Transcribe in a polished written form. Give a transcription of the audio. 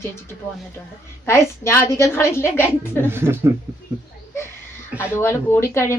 ചേച്ചിക്ക് ഇപ്പോൾ വന്നിട്ടുണ്ട്. ഗൈസ്, ഞാൻ അധികം നാളില്ല ഗൈസ്. അതുപോലെ കൂടിക്കഴിയുമ്പോൾ.